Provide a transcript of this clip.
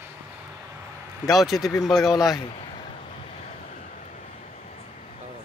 गावचे ते पिंपळगावला आहे.